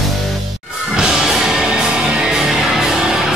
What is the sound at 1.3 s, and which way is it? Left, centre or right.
Music, centre.